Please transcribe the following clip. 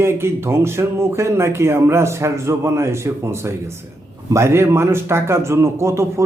কি ধ্বংসের মুখে নাকি আমরা শেষ জমানা এসে পৌঁছাই গেছে? বাইরে মানুষ টাকার জন্য কত।